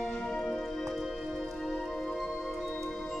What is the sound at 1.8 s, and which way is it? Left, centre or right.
Music, centre.